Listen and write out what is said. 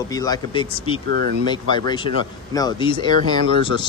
Be like a big speaker and make vibration. No, these air handlers are